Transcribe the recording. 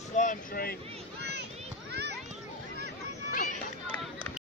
Slime tree.